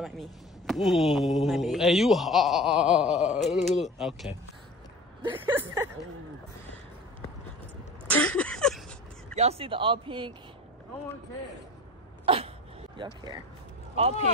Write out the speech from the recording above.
Like me. Ooh. Hey, you hard. Okay. Y'all see the all pink? No one cares. Y'all care. All pink.